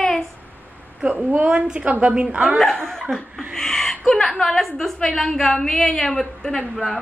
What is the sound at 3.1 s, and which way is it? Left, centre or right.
A woman's voice, centre.